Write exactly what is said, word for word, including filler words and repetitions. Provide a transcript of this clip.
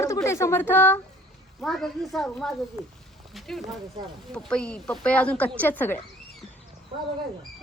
कुठे आहे समर्थ? पपई, पपई अजून कच्चे आहेत सगळे.